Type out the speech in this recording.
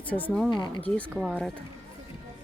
Це знову Dsquared.